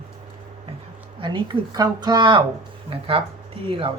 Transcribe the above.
นะครับอันนี้คือคร่าวๆนะครับที่เรา